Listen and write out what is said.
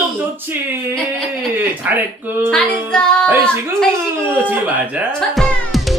좋지. 잘했고. 잘했어. 얼씨구. 잘씨구. 지 맞아. 좋다.